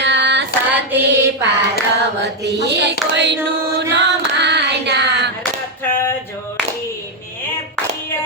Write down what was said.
સતી પાર્વતી કોઈનું ન માન્યા. રથ જોડીને પ્રિય.